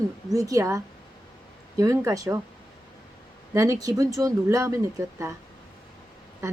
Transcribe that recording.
위기야. 여행 가셔. 나는 기분 좋은 놀라움을 느꼈다.